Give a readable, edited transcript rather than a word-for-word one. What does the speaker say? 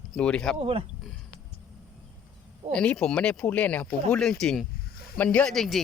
ดูดิครับ โอ้โหนะ อันนี้ผมไม่ได้พูดเล่นนะครับผมพูดเรื่องจริง มันเยอะจริงๆ